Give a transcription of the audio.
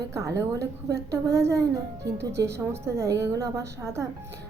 কালো বলে খুব একটা বোঝা যায় না, কিন্তু যে সমস্ত জায়গাগুলো আবার সাদা।